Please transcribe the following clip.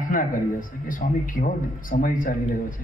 પ્રાર્થના કરી હશે કે સ્વામી, કેવો સમય ચાલી રહ્યો છે.